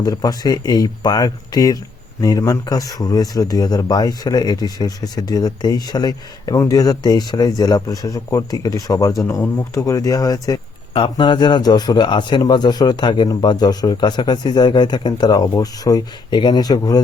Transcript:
নদীর পাশে এই পার্কটির নির্মাণ কাজ শুরু হয়েছিল 2022 সালে, এটি শেষ হয়েছে 2023 সালে এবং 2023 সালে জেলা প্রশাসক কর্তৃক এটি সবার জন্য উন্মুক্ত করে দেওয়া হয়েছে। আপনারা যারা যশোরে আছেন বা যশোরে থাকেন বা যশোরের কাছাকাছি জায়গায় থাকেন, তারা অবশ্যই এখানে এসে ঘুরে।